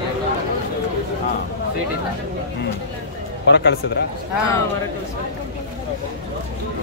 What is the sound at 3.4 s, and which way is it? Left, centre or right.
Speech, left.